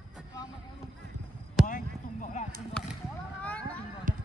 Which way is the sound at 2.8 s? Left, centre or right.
Centre.